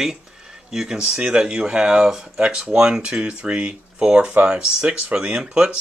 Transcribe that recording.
You can see that you have x1, 2, 3, 4, 5, 6 for the inputs.